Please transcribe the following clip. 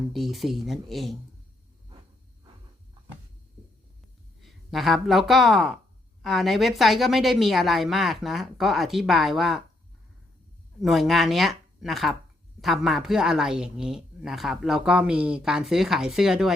DC นั่นเอง นะครับ แล้วก็ ในเว็บไซต์ก็ไม่ได้มีอะไรมากนะ ก็อธิบายว่า หน่วยงานนี้นะครับทำมาเพื่ออะไรอย่างนี้นะครับ แล้วก็มีการซื้อขายเสื้อด้วย